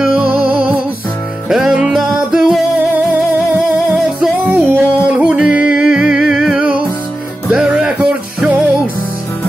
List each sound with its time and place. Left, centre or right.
0.0 s music: centre
1.5 s music: centre
4.5 s music: centre